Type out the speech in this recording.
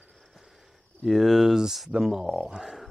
is the mall.